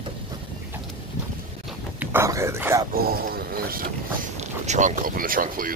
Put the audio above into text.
Okay, the cap. The trunk. Open the trunk, please.